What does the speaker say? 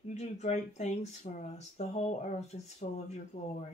You do great things for us. The whole earth is full of your glory.